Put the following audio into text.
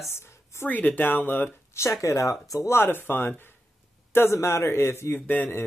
Free to download. Check it out. It's a lot of fun. Doesn't matter if you've been in